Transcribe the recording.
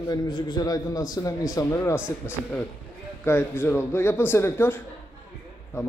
Önümüzü güzel aydınlatsın, hem insanları rahatsız etmesin. Evet. Gayet güzel oldu. Yapın selektör. Tamam.